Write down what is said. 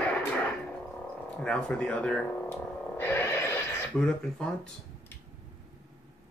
Now for the other boot up and font.